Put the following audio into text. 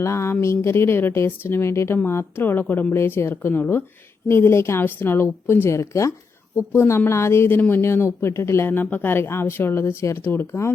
ആ മീൻകറിയുടെ ഒരു ടേസ്റ്റിന് വേണ്ടിയിട്ട് മാത്രമുള്ള കുടംപുളിയെ ചേർക്കുന്നുള്ളൂ. ഇനി ഇതിലേക്ക് ആവശ്യത്തിനുള്ള ഉപ്പും ചേർക്കുക. ഉപ്പ് നമ്മൾ ആദ്യം ഇതിന് മുന്നേ ഒന്നും ഉപ്പ് ഇട്ടിട്ടില്ലായിരുന്നു. അപ്പോൾ കറി ആവശ്യമുള്ളത് ചേർത്ത് കൊടുക്കുക.